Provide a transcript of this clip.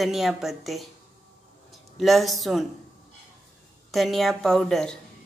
धनिया पत्ते, लहसुन, धनिया पाउडर।